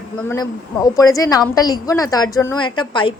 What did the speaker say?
মানে ওপরে যে নামটা লিখবো না, তার জন্য একটা পাইপ।